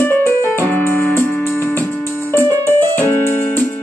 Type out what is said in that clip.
(no speech)